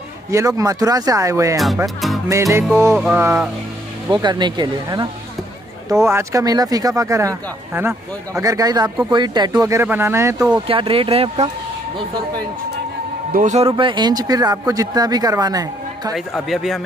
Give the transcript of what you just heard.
ये लोग मथुरा से आए हुए हैं यहाँ पर मेले को वो करने के लिए, है ना। तो आज का मेला फीका फाका रहा है ना। अगर गाइस आपको कोई टैटू वगैरह बनाना है तो क्या रेट है आपका? 200 रुपये इंच। 200 रुपये इंच, फिर आपको जितना भी करवाना है। गाइस अभी अभी हमें।